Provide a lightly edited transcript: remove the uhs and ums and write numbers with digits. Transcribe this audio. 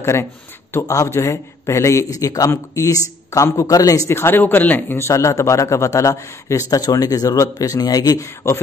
करें। तो आप जो है पहले ये काम, इस काम को कर लें, इस्तिखारे को कर लें, इंशाअल्लाह तबारक व तआला रिश्ता छोड़ने की ज़रूरत पेश नहीं आएगी। और।